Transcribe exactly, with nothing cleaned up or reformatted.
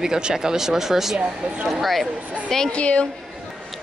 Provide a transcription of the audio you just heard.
We go check other stores first. Yeah, let's check. All right. Thank you.